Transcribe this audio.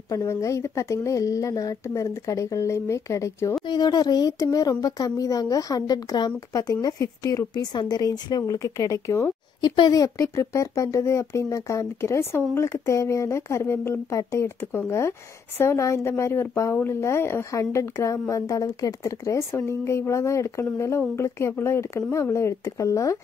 பண்ணுவாங்க. இது பார்த்தீங்கன்னா எல்லா நாட்டு மருந்து கடைகள்லையுமே கிடைக்கும். இதோட ரேட்டுமே ரொம்ப கம்மி தாங்க. 100 கிராமுக்கு பார்த்தீங்கன்னா 50 ருபீஸ் அந்த ரேஞ்சில் உங்களுக்கு கிடைக்கும். இப்போ இது எப்படி ப்ரிப்பேர் பண்ணுறது அப்படின்னு நான் காமிக்கிறேன். ஸோ உங்களுக்கு தேவையான கருவேம்பலம் பட்டை எடுத்துக்கோங்க. ஸோ நான் இந்த மாதிரி ஒரு பவுலில் 100 கிராம் அந்த அளவுக்கு எடுத்துருக்கிறேன். ஸோ நீங்கள் இவ்வளோ தான் எடுக்கணும்னால உங்களுக்கு எவ்வளோ எடுக்கணுமோ அவ்வளோ எடுத்துக்கலாம்.